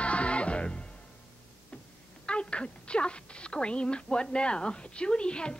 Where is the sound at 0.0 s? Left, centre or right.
Left.